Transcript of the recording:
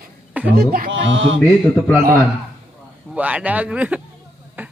Langsung ditutup pelan-pelan. Badag.